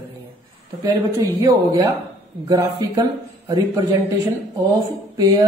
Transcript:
रही है। तो प्यारे बच्चों ये हो गया graphical representation of pair.